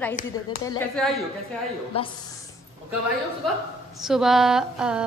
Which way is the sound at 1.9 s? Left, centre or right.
Centre.